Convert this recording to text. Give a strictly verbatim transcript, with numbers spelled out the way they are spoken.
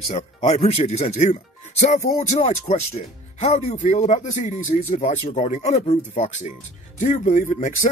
So I appreciate your sense of humor. So for tonight's question, how do you feel about the C D C's advice regarding unapproved vaccines? Do you believe it makes sense?